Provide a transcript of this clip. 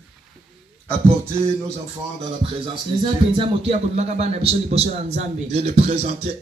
Apporter nos enfants dans la présence de Dieu, Eza Mpenza motu ya komemaka bana na biso liboso na Nzambe. De les présenter.